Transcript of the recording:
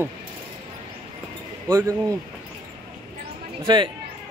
Uy, kang kasi.